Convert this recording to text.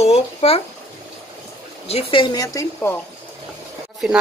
Sopa de fermento em pó. Para